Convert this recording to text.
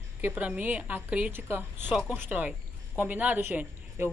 Porque pra mim a crítica só constrói. Combinado, gente? Eu